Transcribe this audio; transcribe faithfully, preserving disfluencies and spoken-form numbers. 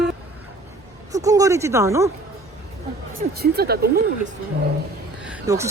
후끈거리지도 않아? 어, 진짜, 진짜 나 너무 놀랐어. 역시.